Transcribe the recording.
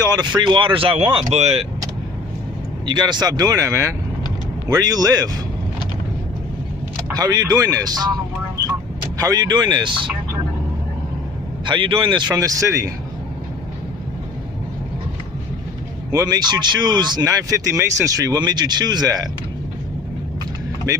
All the free waters I want, but you gotta stop doing that, man. Where do you live? How are you doing this? How are you doing this? How are you doing this from this city? What makes you choose 950 Mason Street? What made you choose that? Maybe